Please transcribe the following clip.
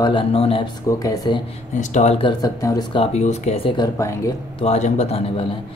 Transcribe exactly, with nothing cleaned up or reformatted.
Unknown apps को कैसे install कर सकते हैं और इसका आप यूज़ कैसे कर पाएंगे, तो आज हम बताने वाले हैं।